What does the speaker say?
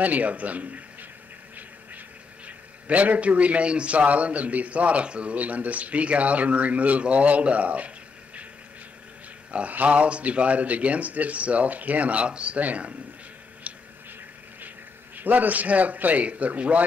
Many of them. Better to remain silent and be thought a fool than to speak out and remove all doubt. A house divided against itself cannot stand. Let us have faith that right.